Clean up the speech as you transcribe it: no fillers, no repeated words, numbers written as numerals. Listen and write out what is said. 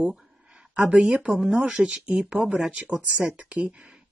Aby je pomnożyć i pobrać odsetki.